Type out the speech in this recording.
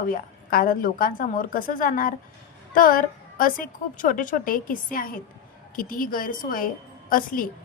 कारण लोकांसमोर कसं जाणार? तर असे खूप छोटे छोटे किस्से आहेत. कितीही गैरसोय असली.